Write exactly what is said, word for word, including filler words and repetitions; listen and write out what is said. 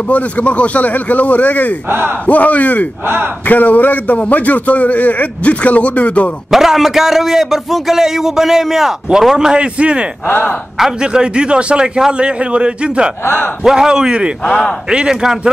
Booliska markuu shalay xilka la wareegayey wuxuu yidhi kala wareeg dama ma jirto yidhi iyo cid jidka lagu dhibi doono. Barax makaarawiye barfuunka le iigu baneey miya? Warwar ma haysiine, Cabdi Qeybdiid oo shalay ka hadlaya xil wareejinta waxa uu yidhi ciidankan.